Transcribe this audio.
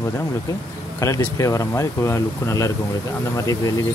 பார்த்தீங்கன்னா உங்களுக்கு colour display வர மாதிரி லுக்கு நல்லா இருக்கும் உங்களுக்கு. அந்த மாதிரி டைப் எல்இடி.